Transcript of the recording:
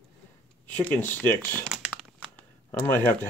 Chicken sticks. I might have to